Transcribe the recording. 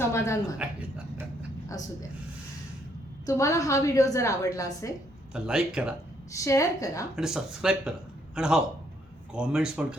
समाधान माना. असू द्या. तुम्हाला हा व्हिडिओ जर आवडला असेल तर लाईक करा, शेअर करा आणि सबस्क्राईब करा आणि हो, कॉमेंट्स पण करा.